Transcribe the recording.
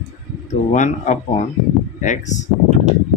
તો 1 upon x.